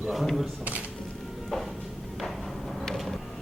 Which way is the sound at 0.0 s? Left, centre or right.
Centre.